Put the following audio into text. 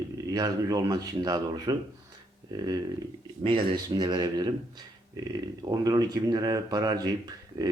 Yardımcı olmak için daha doğrusu mail adresimi de verebilirim. 11-12 bin lira para harcayıp.